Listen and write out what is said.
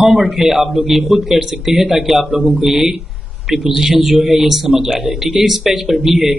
Homework है, आप लोग ये खुद कर सकते हैं ताकि आप लोगों को ये प्रीपोजिशन जो है ये समझ आ जाए, ठीक है। इस पेज पर भी है।